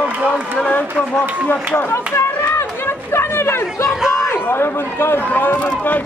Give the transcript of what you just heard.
Boys, julle het hom, maak seker. Kom ferm, julle kan dit doen. Kom boys. Draai hom en kyk, draai hom en kyk.